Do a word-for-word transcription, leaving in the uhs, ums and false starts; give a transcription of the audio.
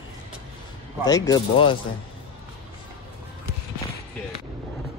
But they good boys though. Yeah.